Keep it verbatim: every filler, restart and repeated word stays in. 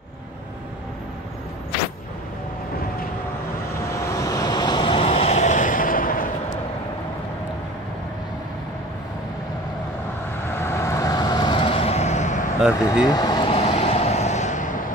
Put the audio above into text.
هذه.